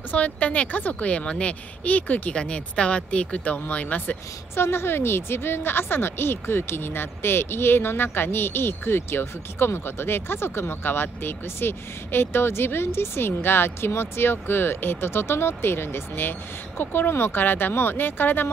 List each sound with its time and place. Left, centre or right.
0.1 s speech: left
2.3 s speech: centre
4.6 s a woman's voice: left